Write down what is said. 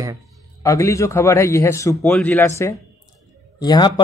अगली जो खबर है यह है सुपौल जिला से। यहाँ पर।